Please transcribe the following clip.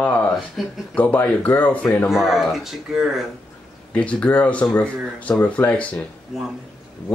Go buy your girlfriend a Mars. Get your girl. Get your girl some reflection. Woman.